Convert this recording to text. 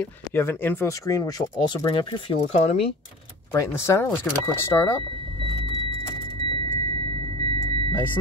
You have an info screen, which will also bring up your fuel economy right in the center. Let's give it a quick start up. Nice and